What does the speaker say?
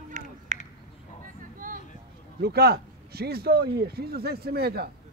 Luca, schieß doch hier, schieß doch 16 Meter.